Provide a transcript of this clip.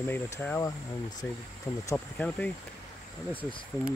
Metre tower and see from the top of the canopy. And this is from